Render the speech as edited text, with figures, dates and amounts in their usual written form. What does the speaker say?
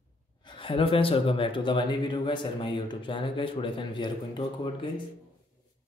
Hello friends, welcome back to the my new video guys and my YouTube channel guys. Today friends we are going to talk about guys.